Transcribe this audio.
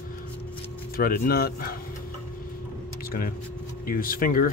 Threaded nut. Just gonna use finger.